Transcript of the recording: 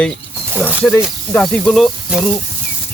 এই ঘাসের এই ডাঁটিগুলো গরু।